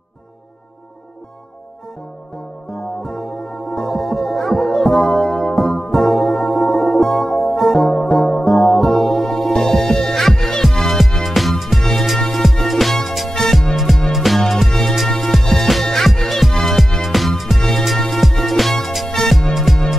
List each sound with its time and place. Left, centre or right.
2.7 s music: centre
3.8 s music: centre
14.7 s music: centre